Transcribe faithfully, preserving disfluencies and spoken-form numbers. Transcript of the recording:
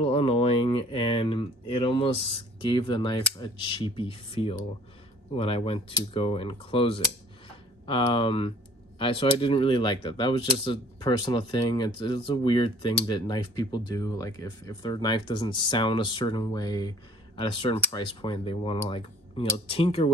Annoying, and it almost gave the knife a cheapy feel when I went to go and close it. Um, I, so I didn't really like that. That was just a personal thing. It's, it's a weird thing that knife people do. Like if, if their knife doesn't sound a certain way at a certain price point, they wanna like, you know, tinker